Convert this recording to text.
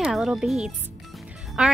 Yeah, little beads. All right.